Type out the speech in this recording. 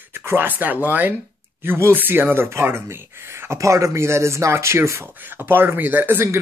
To cross that line, you will see another part of me. A part of me that is not cheerful. A part of me that isn't going